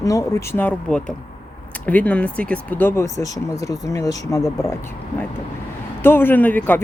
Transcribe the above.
Но ручна робота. Він нам настільки сподобався, що ми зрозуміли, що треба брати. Знаєте. То вже на віка.